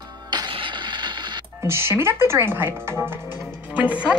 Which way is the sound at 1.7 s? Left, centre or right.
Right.